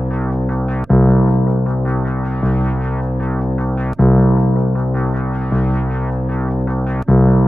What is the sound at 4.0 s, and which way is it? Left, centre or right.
Music, centre.